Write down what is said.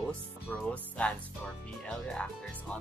Bros stands for BL Reactors.